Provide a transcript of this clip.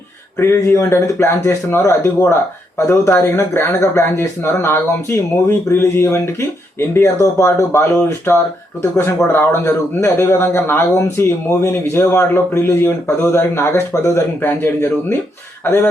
Prerelease event అనేది plan చేస్తున్నారు. అది కూడా 10వ తారీఖున గ్రాండ్ గా ప్లాన్ చేస్తున్నారు నాగవంశీ. ఈ movie pre-release event కి ఎన్టీఆర్ తో పాటు బాలీవుడ్ స్టార్ హృతిక్ రోషన్ కూడా రావడం జరుగుతుంది. అదేవిధంగా నాగవంశీ ఈ మూవీని విజయవాడలో ప్రీరిలీజ్ ఈవెంట్ 10వ తారీఖున, ఆగస్టు 10వ తారీఖున ప్లాన్ చేయడం జరుగుతుంది. అదే.